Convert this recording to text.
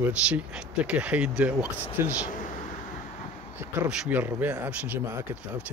هذا الشيء حتى كيحيد وقت الثلج، كيقرب شوية الربيع باش الجماعة كتعاود.